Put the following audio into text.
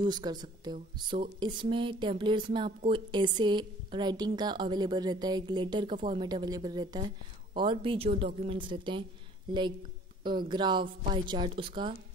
Use कर सकते हो। सो इसमें टेम्पलेट्स में आपको ऐसे राइटिंग का अवेलेबल रहता है, एक लेटर का फॉर्मेट अवेलेबल रहता है, और भी जो डॉक्यूमेंट्स रहते हैं like graph, pie chart, उसका।